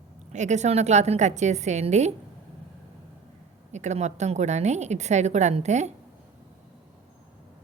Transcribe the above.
Extra ఉన్న క్లాత్ని cut చేసేయండి. ఇక్కడ మొత్తం కూడా ఇటు సైడ్ కూడా అంతే.